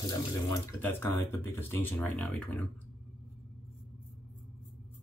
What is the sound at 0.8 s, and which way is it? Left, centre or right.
Speech, centre.